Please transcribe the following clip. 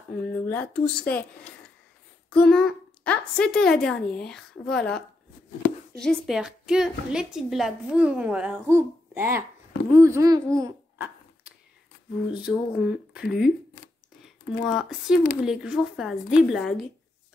On nous l'a tous fait. Comment? Ah, c'était la dernière. Voilà. J'espère que les petites blagues vous auront plu. Moi, si vous voulez que je vous refasse des blagues,